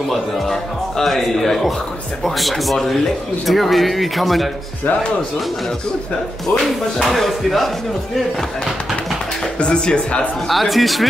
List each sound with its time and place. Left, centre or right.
0.1 s a man's voice: centre
6.6 s a man's voice: centre
9.6 s speech: centre
10.5 s a man's voice: centre